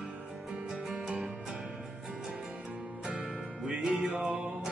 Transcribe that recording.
We all.